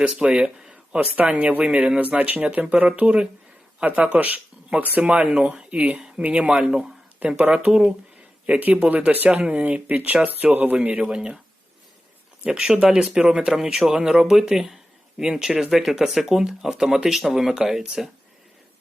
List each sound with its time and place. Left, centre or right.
0.0 s speech: right
8.5 s speech: right
12.5 s speech: centre